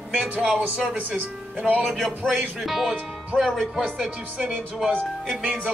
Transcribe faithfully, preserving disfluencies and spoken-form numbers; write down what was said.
Meant to our services and all of your praise reports, prayer requests that you've sent in to us. It means a